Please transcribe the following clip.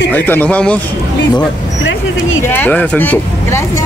Ahí está, nos vamos. Listo. Gracias, señorita. Gracias, señorito. Gracias.